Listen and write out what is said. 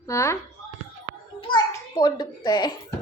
हा, पोट दुखतंय.